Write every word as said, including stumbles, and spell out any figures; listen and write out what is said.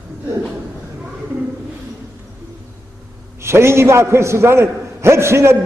Senin gibi akılsızların hepsine.